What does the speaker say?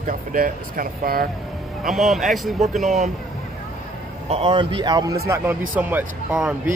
Look out for that. It's kind of fire. I'm actually working on an R&B album. It's not going to be so much R&B.